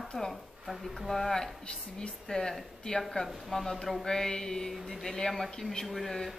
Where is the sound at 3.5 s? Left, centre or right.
Centre.